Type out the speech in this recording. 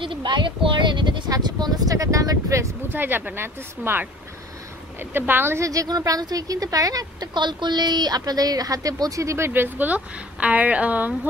যদি বাইরে পরেন, এটা যে 750 টাকার দামের ড্রেস বোঝাই যাবে না, এত স্মার্ট। এটা বাংলাদেশের যে কোনো প্রান্ত থেকে কিনতে পারেন, একটা কল করলেই আপনাদের হাতে পৌঁছে দিবে ড্রেসগুলো। আর।